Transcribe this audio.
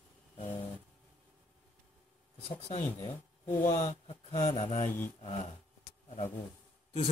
그 석상인데요. 호와 하카 나나이아라고.